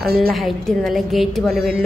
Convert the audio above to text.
നല്ല ഹൈറ്റിൽ നല്ല ഗേറ്റ് പോലെ വലിയ.